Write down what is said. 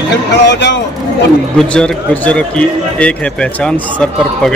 खड़ा हो जाओ। गुज्जर गुर्जरों की एक है पहचान, सर पर पगड़ी।